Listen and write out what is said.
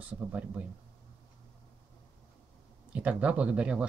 Борьбы. И тогда, благодаря